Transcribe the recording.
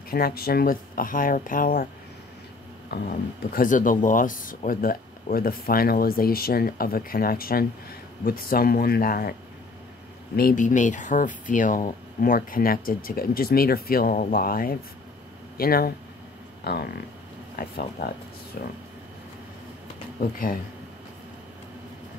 Connection with a higher power, because of the loss or the finalization of a connection with someone that maybe made her feel more connected to God, just made her feel alive, you know? I felt that, so. Okay.